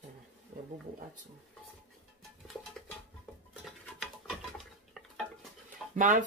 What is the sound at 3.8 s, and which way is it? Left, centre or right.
Patter, centre.